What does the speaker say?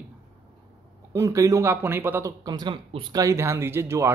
उन कई लोगों का आपको नहीं पता तो कम से कम उसका ही ध्यान दीजिए जो।